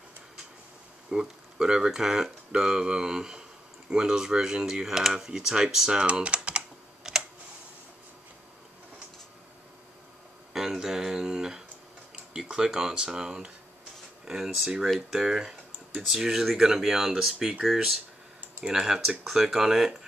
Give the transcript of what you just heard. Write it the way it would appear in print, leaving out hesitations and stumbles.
Whatever kind of Windows versions you have, you type sound, and then you click on sound, and see right there, it's usually going to be on the speakers. You're going to have to click on it.